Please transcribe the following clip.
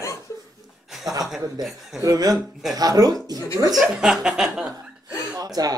아, 근데 그러면 바로 입으로 자.